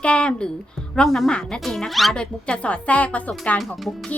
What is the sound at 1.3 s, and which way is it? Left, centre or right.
Speech, centre.